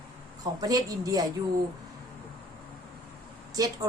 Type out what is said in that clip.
ของประเทศอินเดียอยู่